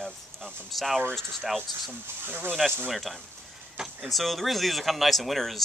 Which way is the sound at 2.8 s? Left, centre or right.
Centre.